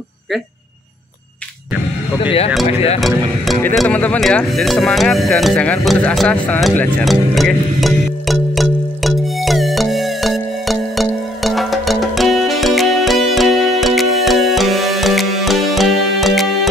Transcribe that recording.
Oke. Oke, ya, makasih ya. Itu teman-teman ya. Jadi semangat dan jangan putus asa, semangat belajar. Oke.